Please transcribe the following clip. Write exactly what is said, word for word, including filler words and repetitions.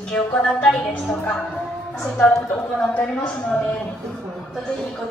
を行ったりですとか、そういったことを行っておりますので、ぜひご。